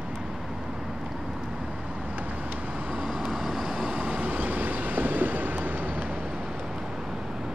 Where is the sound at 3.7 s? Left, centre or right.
Right.